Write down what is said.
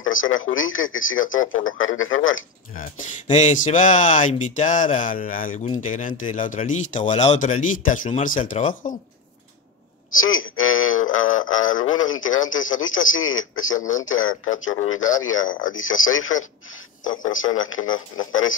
Persona jurídica y que siga todo por los carriles normales. ¿Se va a invitar a algún integrante de la otra lista o a la otra lista a sumarse al trabajo? Sí, a algunos integrantes de esa lista sí, especialmente a Cacho Rubilar y a Alicia Seifer, dos personas que nos parece